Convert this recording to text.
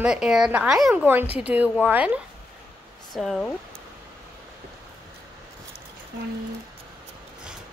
And I am going to do one. So 20.